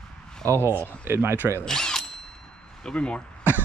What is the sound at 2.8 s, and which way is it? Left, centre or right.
Speech, left.